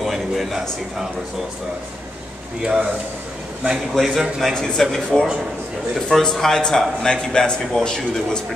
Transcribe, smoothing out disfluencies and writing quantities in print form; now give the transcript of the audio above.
Go anywhere and not see Converse All-Stars. The Nike Blazer, 1974, the first high-top Nike basketball shoe that was produced.